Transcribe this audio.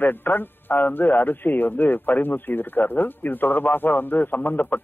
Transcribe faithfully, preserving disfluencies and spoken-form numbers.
Ton வந்து அரிசியை வந்து பறிமுதல் செய்திருக்கார்கள். இது தொடர்பாக வந்து சம்பந்தப்பட்ட